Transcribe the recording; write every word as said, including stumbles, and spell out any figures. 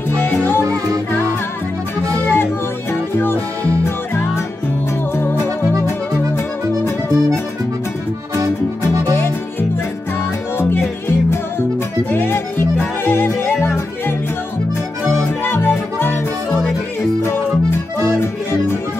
Quiero entrar, ciego y a Dios implorando. Escrito está lo que dijo, predicaré el evangelio, no me avergüenzo de Cristo, porque murió.